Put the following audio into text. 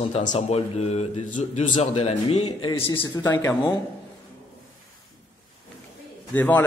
Un symbole de 2 heures de la nuit. Et ici, c'est Toutankhamon devant.